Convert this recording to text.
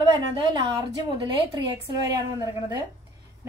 വരുന്നത് ലാർജ് മുതൽ 3XL വരെയാണ് വന്നിരിക്കുന്നത്.